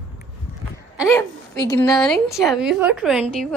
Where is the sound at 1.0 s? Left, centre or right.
Centre.